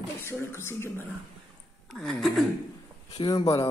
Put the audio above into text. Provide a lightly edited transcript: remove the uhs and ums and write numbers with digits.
E solo cusì che imparavo. Sì, imparavo.